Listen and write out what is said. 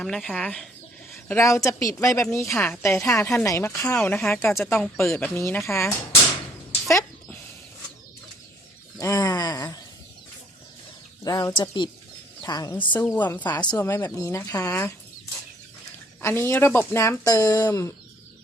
ำนะคะ เราจะปิดไว้แบบนี้ค่ะ แต่ถ้าท่านไหนมาเข้านะคะ ก็จะต้องเปิดแบบนี้นะคะ แฟบ เราจะปิดถังส้วมฝาส้วมไว้แบบนี้นะคะ อันนี้ระบบน้ำเติม